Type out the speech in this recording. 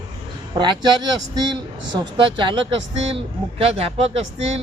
प्राचार्य असतील, संस्था चालक असतील, मुख्याध्यापक असतील.